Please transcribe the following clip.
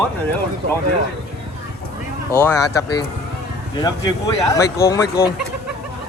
เดี๋ยวลองถือ โอ้ยหาจับเอง เดี๋ยวเราจือกูอย่า ไม่โกงไม่โกง。